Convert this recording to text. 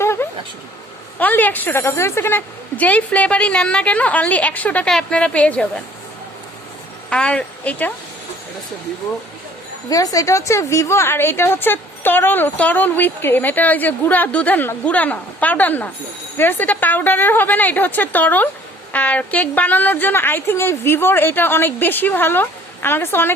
হবে? 100 টাকা। অনলি 100 টাকা। ভিউয়ার্স, এখানে যেই ফ্লেভারই নেন না কেন, অনলি 100 টাকায় আপনারা পেয়ে যাবেন। আর এটা? এটা হচ্ছে ভিভো। ভিউয়ার্স, এটা হচ্ছে ভিভো, আর এটা হচ্ছে তরল তরল হুইপ ক্রিম। এটা ওই যে গুঁড়া দুধের না, গুঁড়া না, পাউডার না। ভিউয়ার্স, এটা পাউডারের হবে না, এটা হচ্ছে তরল। আর কেক বানানোর জন্য I think এই ভিভোর এটা অনেক বেশি ভালো, আমার কাছে অনেক।